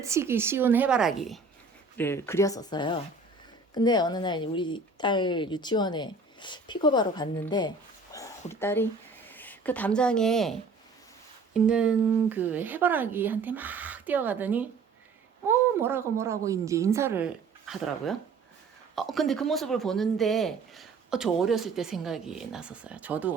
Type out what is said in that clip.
치기 쉬운 해바라기를 그렸었어요. 근데 어느 날 우리 딸 유치원에 픽업하러 갔는데 우리 딸이 그 담장에 있는 그 해바라기한테 막 뛰어가더니 뭐라고 뭐라고 이제 인사를 하더라고요. 근데 그 모습을 보는데 저 어렸을 때 생각이 났었어요. 저도.